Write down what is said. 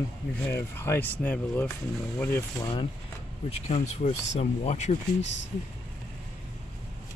You have Heist Nebula from the What If line, which comes with some Watcher piece.